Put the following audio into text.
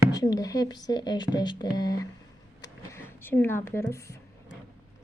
Şimdi hepsi eşleşti. Şimdi ne yapıyoruz?